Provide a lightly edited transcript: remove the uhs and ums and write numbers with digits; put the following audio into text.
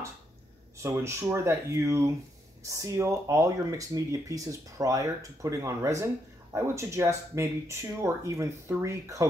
So ensure that you seal all your mixed media pieces prior to putting on resin. I would suggest maybe 2 or even 3 coats.